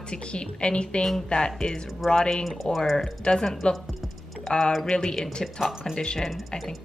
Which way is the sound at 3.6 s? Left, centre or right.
Left.